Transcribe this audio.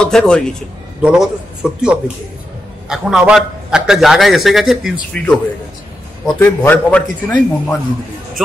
অর্ধেক হয়ে গেছিল। দলগত সত্যি অর্ধেক হয়ে গেছে। এখন আবার একটা জায়গায় এসে গেছে, টিম স্প্লিটও হয়ে গেছে। অতএব ভয় পাবার কিছু নেই, মোহনবাগান জিতবে।